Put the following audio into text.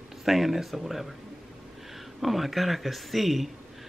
saying this or whatever. Oh my God, I could see.